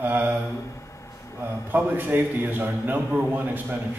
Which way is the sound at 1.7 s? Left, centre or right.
Right.